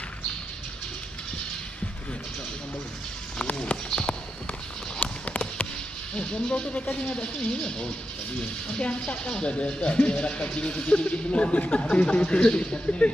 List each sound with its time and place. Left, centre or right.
3.3 s clip-clop: left
6.1 s speech: centre